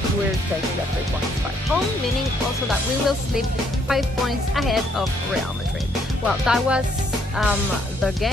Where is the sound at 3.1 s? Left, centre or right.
Centre.